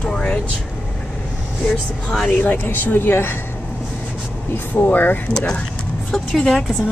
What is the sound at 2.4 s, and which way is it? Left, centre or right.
Speech, left.